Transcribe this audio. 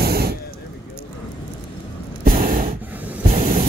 Yeah, there we go.